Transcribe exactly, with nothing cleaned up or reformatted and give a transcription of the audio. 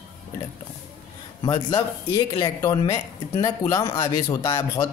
Electron. मतलब एक electron में इतना कूलाम आवेश होता है, बहुत।